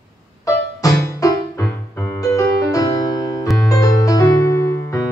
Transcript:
(no speech)